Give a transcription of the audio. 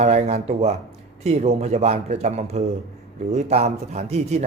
รายงานตัวที่โรงพยาบาลประจำอำเภอ หรือตามสถานที่ที่